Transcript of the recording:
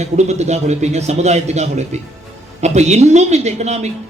குடும்பத்துக்காக உழைப்பீங்க, சமுதாயத்துக்காக உழைப்பீங்க. அப்ப இன்னும் இந்த எக்கனாமிக்